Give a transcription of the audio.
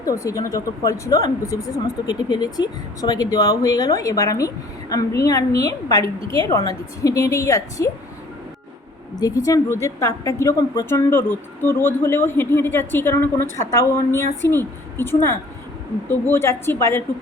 তো সেই জন্য যত ফল ছিল আমি বসে বসে সমস্ত কেটে ফেলেছি, সবাইকে দেওয়াও হয়ে গেল। এবার আমি আর মেয়ে বাড়ির দিকে রওনা দিচ্ছি, হেঁটে হেঁটেই যাচ্ছি। দেখেছেন রোদের তাপটা কীরকম, প্রচণ্ড রোদ। তো রোদ হলেও হেঁটে হেঁটে যাচ্ছি, এই কারণে কোনো ছাতাও নিয়ে আসিনি কিছু না, তবুও যাচ্ছি বাজার।